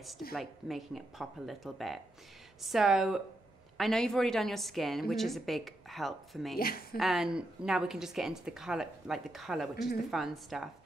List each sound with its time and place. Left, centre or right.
0.3 s a woman's voice: centre
6.6 s a woman's voice: left
7.0 s a woman's voice: centre